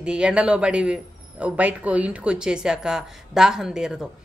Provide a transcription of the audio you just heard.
ఎండలో పడి బయటకు ఇంటికి వచ్చేసాక దాహం తీరదు.